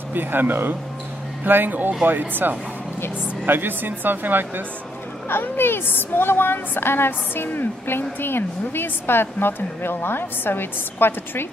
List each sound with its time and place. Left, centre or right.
0.1 s speech: right
5.3 s speech: left